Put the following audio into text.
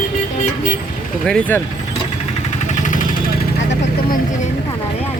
तू घरी चल. आता फक्त मंचुरियन खाणार आहे.